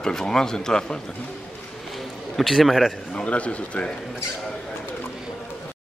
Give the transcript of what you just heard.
Performance en todas partes, ¿no? Muchísimas gracias. No, gracias a ustedes.